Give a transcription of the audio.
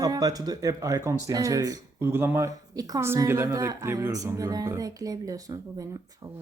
Apply to the app icons yani şey, uygulama ikonlarına simgelerine de ekleyebiliyoruz onu diyorum simgelerine de ekleyebiliyorsunuz. Bu benim favorim.